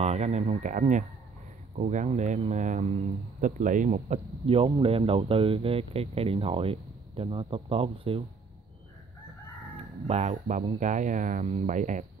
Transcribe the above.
Các anh em thông cảm nha. Cố gắng để em tích lũy một ít vốn để em đầu tư cái điện thoại cho nó tốt tốt một xíu. Ba ba bốn cái 7S.